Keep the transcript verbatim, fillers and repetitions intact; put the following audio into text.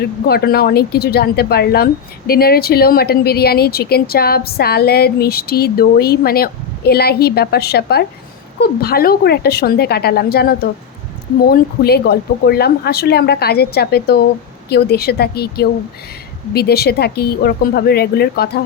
ঘটনা অনেক কিছু জানতে পারলাম। ডিনারে ছিল মাটন বিরিয়ানি, চিকেন চাপ, স্যালাড, মিষ্টি দই, মানে এলাহি ব্যাপার স্যাপার। খুব ভালো করে একটা সন্ধে কাটালাম, জানো তো, মন খুলে গল্প করলাম। আসলে আমরা কাজের চাপে তো কেউ দেশে থাকি, কেউ বিদেশে থাকি, ওরকমভাবে রেগুলার কথা।